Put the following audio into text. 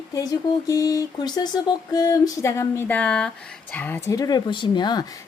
돼지고기 굴소스 볶음 시작합니다. 자, 재료를 보시면